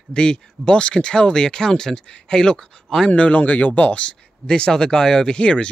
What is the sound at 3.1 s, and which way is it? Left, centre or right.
Speech, left.